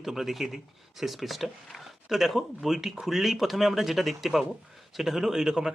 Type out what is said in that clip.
তোমরা দেখিয়ে দিই শেষ পেজটা। তো দেখো, বইটি খুললেই প্রথমে আমরা যেটা দেখতে পাবো সেটা হলো এইরকম।